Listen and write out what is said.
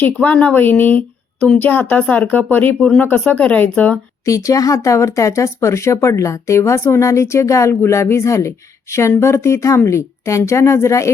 शिकवा ना वहिनी, तुमच्या हातासारखं परिपूर्ण कसं करायचं? तिच्या हातावर त्याचा स्पर्श पडला तेव्हा सोनालीचे गाल गुलाबी झाले. क्षणभर ती थांबली. त्यांच्या नजरा.